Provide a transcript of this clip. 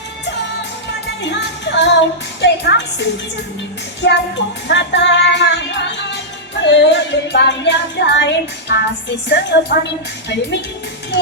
จงมาได้หาเขาใจทางสิใจ อยากคงหาตา เมื่อลุงบางยามใดอาจสิเสือพันให้มี